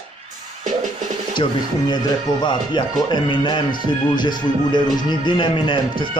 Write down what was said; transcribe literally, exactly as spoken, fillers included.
Chtěl bych umět rapovat jako Eminem, slibuju, že svůj úder už nikdy neminem. Přestal.